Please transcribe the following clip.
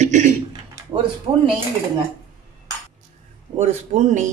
ஒரு ஸ்பூன் நெய் விடுங்க. ஒரு ஸ்பூன் நெய்.